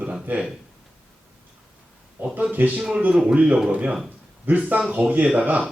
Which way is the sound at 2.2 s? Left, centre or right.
Right.